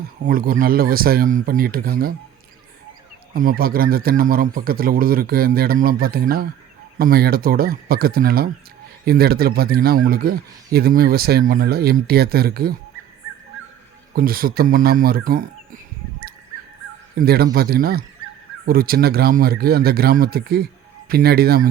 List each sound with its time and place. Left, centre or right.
0.3 s speech: right
3.3 s speech: right
14.2 s speech: right
17.2 s speech: right